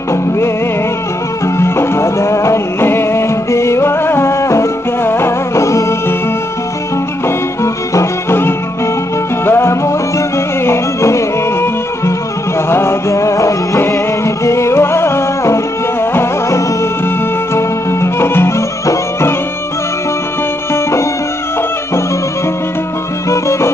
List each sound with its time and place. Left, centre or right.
1.6 s music: left
7.2 s music: left
23.3 s music: left